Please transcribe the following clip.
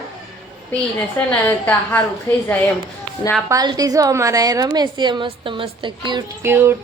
પીને છે ને ત્યાં સારું થઈ જાય એમ. ને આ પાલટી જો અમારા એ રમે છે મસ્ત મસ્ત ક્યુટ ક્યુટ.